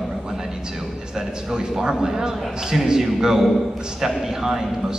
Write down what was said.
Route 192, is that it's really farmland. Really? As soon as you go a step behind most